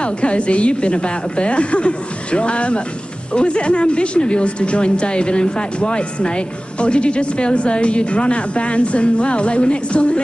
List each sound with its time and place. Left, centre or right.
0.0 s speech: left